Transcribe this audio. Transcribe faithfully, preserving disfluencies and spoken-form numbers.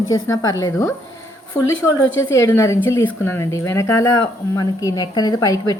చేసినా పర్లేదు. Full shoulder వచ్చేసి ఏడున్నర ఇంచులు తీసుకున్నానండి. వెనకాల మనకి నెక్ అనేది పైకి పెట్టు.